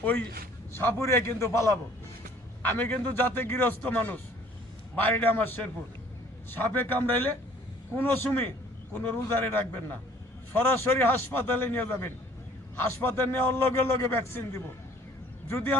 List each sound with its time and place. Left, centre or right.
0.0 s a man's voice: left
2.6 s a man's voice: left
9.5 s a man's voice: left